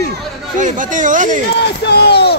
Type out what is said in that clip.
Dale, pateo, dale. ¡Eso!